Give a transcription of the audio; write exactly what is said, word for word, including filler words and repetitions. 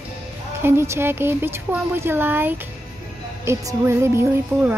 Can you check it? Which one would you like? It's really beautiful.